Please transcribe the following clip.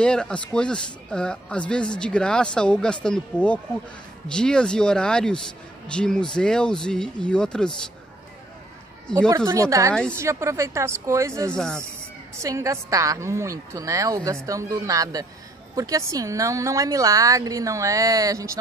As coisas, às vezes de graça ou gastando pouco, dias e horários de museus e outros locais. Oportunidades de aproveitar as coisas. Exato. Sem gastar muito, né? Ou gastando nada. Porque assim, não é milagre, não é. A gente não